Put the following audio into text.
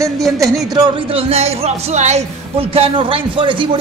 Dientes Nitro, Rattlesnake, Rock Slide, Volcano, Rainforest y.